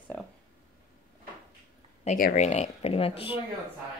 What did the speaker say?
So, like every night, pretty much. I'm going outside.